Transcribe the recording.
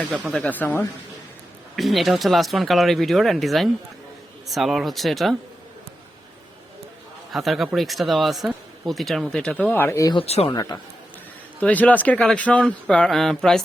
থাকবে আপনাদের কাছে আমার। এটা হচ্ছে last one colour এই ভিডিওর অ্যান্ড ডিজাইন। সালোয়ার হচ্ছে এটা, হাতার কাপড় এক্সট্রা দেওয়া আছে প্রতিটার মতো এটাতেও। আর এই হচ্ছে ওড়নাটা। তো এই ছিল আজকের কালেকশন। প্রাইস।